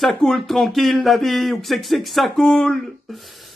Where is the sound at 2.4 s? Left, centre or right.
Centre.